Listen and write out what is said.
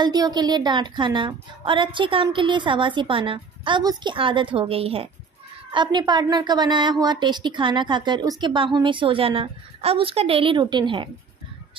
गलतियों के लिए डांट खाना और अच्छे काम के लिए शाबाशी पाना अब उसकी आदत हो गई है। अपने पार्टनर का बनाया हुआ टेस्टी खाना खाकर उसके बाहों में सो जाना अब उसका डेली रूटीन है।